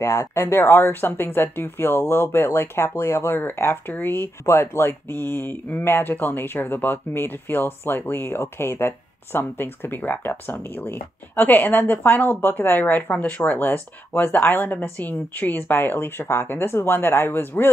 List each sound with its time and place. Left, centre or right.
0.0 s speech: left